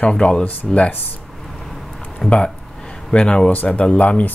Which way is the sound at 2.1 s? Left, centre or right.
Centre.